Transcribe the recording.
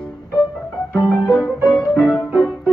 (no speech)